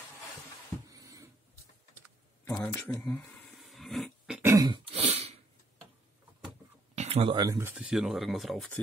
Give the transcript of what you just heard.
Einschwenken. Also eigentlich müsste ich hier noch irgendwas raufziehen.